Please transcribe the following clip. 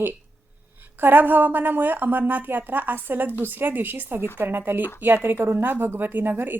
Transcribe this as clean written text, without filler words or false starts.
खराब हवामानामुळे अमरनाथ यात्रा आज सलग दुसऱ्या दिवशी स्थगित करण्यात आली. यात्रेकरूंना भगवतीनगर.